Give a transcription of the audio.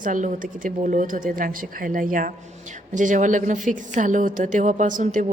चाललं होतं की ते बोलवत होते द्राक्षे खायला या. म्हणजे जेव्हा लग्न फिक्स झालं होतं तेव्हापासून ते.